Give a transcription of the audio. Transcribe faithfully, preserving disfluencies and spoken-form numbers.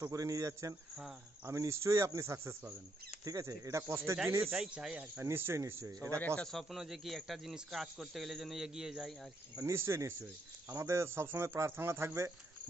করে নিয়ে যাচ্ছেন। হ্যাঁ, আমি নিশ্চয়ই আপনি সাকসেস পাবেন, ঠিক আছে? এটা কষ্টের জিনিস, এটাই চাই আর কি। নিশ্চয়ই নিশ্চয়ই, এটা একটা স্বপ্ন যে কি একটা জিনিস কাজ করতে গেলে যেন এগিয়ে যায় আর কি। নিশ্চয়ই নিশ্চয়ই, আমাদের সবসময় প্রার্থনা থাকবে।